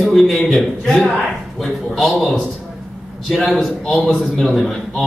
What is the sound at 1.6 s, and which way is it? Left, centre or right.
A man's voice, centre.